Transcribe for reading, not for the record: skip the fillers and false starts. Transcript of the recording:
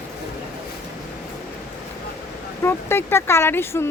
প্রত্যেকটা কালারই সুন্দর।